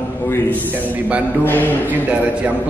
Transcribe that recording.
Wis. Yang di Bandung mungkin daerah Cihampelas.